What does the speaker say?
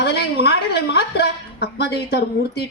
ಅದನ್ನ ಮಾಡಿದ್ರೆ ಮಾತ್ರ ಅಕ್ಕಮಹಾದೇವಿ ತವ್ರ ಮೂರ್ತಿ.